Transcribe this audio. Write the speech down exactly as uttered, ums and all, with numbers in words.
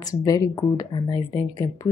It's very good and nice. Then you can put.